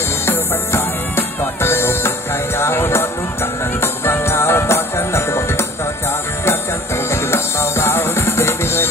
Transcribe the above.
เธอฝันไปกอดกันเป็นอกอุ่นใจหนาวตอนนุ่นจับใจเธอกำลังเอาตอนฉันหลับจะบอกตอนเช้ารักฉันแต่บอกกันหลับเบาๆ Baby.